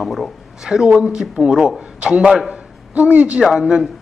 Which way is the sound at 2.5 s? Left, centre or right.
Right.